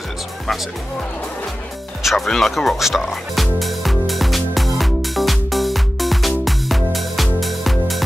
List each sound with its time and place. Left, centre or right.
2.0 s music: centre